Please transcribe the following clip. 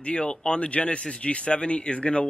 Deal on the Genesis G70 is gonna